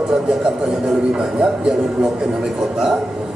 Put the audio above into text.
Transjakartanya udah lebih banyak, jalur Blok M sampai kota.